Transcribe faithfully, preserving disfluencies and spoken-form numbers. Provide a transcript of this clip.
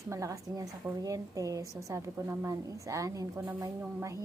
Malakas din yan sa kuryente. So sabi ko naman is aanhin ko naman yung mahina.